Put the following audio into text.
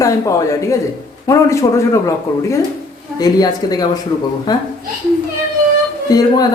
Time পাওয়া যায়, ঠিক আছে? মোটামুটি ছোটো ছোটো ব্লগ করবো, ঠিক আছে? ডেলি আজকে থেকে আবার শুরু করবো। হ্যাঁ, তো এরকম।